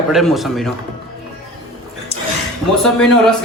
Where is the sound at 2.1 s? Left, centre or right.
Centre.